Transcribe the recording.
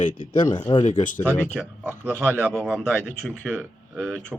Değil mi? Öyle gösteriyor. Tabii ki aklı hala babamdaydı çünkü çok